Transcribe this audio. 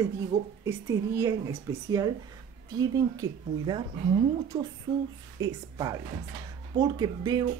Les digo, este día en especial tienen que cuidar mucho sus espaldas, porque veo